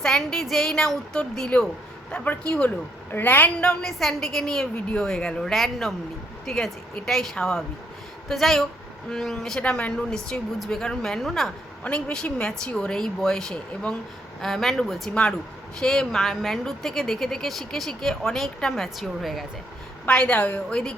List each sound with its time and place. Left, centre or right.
0.0 s a woman's voice: centre
2.1 s speech: centre
3.6 s a woman's voice: centre
11.8 s a woman's voice: centre
20.1 s a woman's voice: centre